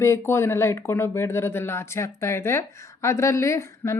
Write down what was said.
ಬೇಕು ಅದನ್ನೆಲ್ಲ ಇಟ್ಕೊಂಡು ಬೇಡದಿರೋದೆಲ್ಲ ಆಚೆ ಹಾಕ್ತಾಯಿದ್ದೆ. ಅದರಲ್ಲಿ ನನ್ನ.